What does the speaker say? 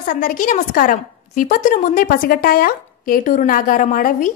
అందరికీ నమస్కారం. విపత్తును ముందే పసిగట్టాయా? ఏటూరు నాగారం అడవి.